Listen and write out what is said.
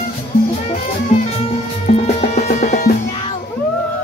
(no speech)